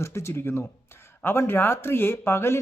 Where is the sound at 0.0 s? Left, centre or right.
Left.